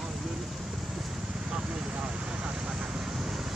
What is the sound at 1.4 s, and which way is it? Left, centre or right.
Vehicle, right.